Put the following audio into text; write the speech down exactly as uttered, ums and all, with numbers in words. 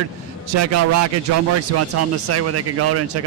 Check out Rocket Drumworks. You want to tell them the site where they can go to and check